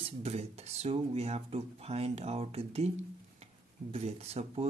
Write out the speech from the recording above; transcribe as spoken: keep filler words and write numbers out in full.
Breadth. So we have to find out the breadth. Suppose.